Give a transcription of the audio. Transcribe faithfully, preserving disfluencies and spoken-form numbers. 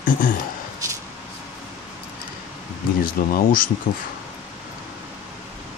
Гнездо наушников.